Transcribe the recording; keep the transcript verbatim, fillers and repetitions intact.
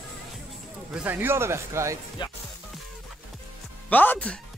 We zijn nu al de weg kwijt. Ja. Wat?